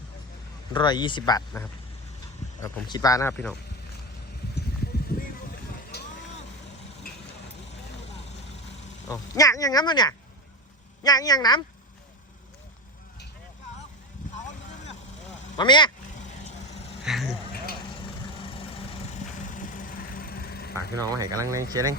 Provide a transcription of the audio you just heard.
120 บาทนะครับ ผมคิดว่านะครับพี่น้อง อ๋อ ยากอย่างนั้นมาเนี่ย ยากอย่างน้ำ มาเมีย ฝากพี่น้องมาให้กำลังแรงเชียร์แรง